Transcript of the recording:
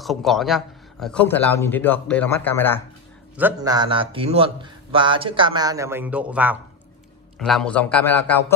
Không có nhá, không thể nào nhìn thấy được. Đây là mắt camera rất là kín luôn. Và chiếc camera nhà mình độ vào là một dòng camera cao cấp.